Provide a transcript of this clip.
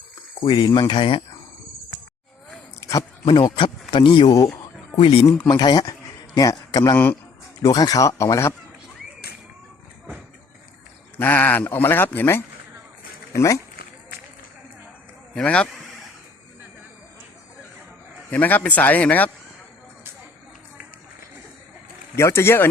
กุ้ยหลินเมืองไทยฮะ ครับมโนกครับ ตอนนี้อยู่กุ้ยหลินเมืองไทยฮะ เนี่ยกำลังดูข้างขาวออกมาแล้วครับ นานออกมาแล้วครับ เห็นไหม เห็นไหม เห็นไหมครับ เห็นไหมครับ เป็นสายเห็นไหมครับ เดี๋ยวจะเยอะกว่า